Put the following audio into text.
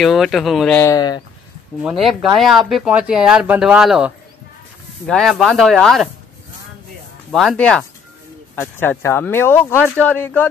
Cute हूँ रे मुनीब। गायें आप भी पहुंची हैं यार, बंधवा लो गायें, बांधो यार, बांध दिया। अच्छा, अम्मी ओ घर जा रही, घर।